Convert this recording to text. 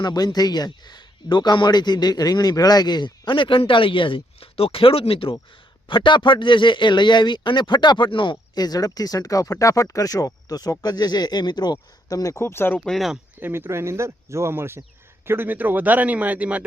બંધ થઈ ગયા છે, ડોકામળીથી રીંગણી ભેળાઈ ગઈ છે અને કંટાળી ગયા છે. તો ખેડૂત મિત્રો, ફટાફટ જે છે એ લઈ આવી અને ફટાફટનો એ ઝડપથી છંટકાવ ફટાફટ કરશો તો ચોક્કસ જે છે એ મિત્રો તમને ખૂબ સારું પરિણામ એ મિત્રો એની અંદર જોવા મળશે. ખેડૂત મિત્રો, વધારાની માહિતી માટે.